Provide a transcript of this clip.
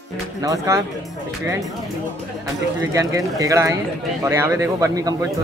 नमस्कार स्टूडेंट, हम कृषि विज्ञान केंद्र केकड़ा आए हैं और यहाँ पे देखो वर्मी कंपोस्ट।